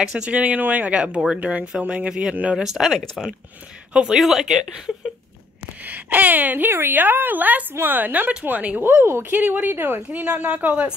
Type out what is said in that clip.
Accents are getting annoying. I got bored during filming, if you hadn't noticed. I think it's fun. Hopefully you like it. And here we are, last one, number 20. Woo, Kitty, what are you doing? Can you not knock all that